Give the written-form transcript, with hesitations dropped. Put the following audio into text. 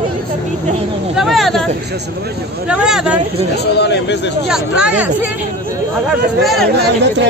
Le voy a dar. Le voy a dar. Eso dale en vez de Ya, traiga, sí. Espérenme.